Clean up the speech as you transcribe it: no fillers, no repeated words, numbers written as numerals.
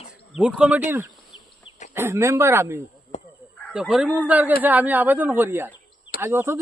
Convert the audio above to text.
Booth কমিটির member আমি। তো করিমুলদার কাছে আমি আবেদন করি আর আজ অত।